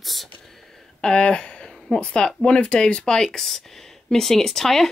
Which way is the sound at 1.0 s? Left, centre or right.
Centre.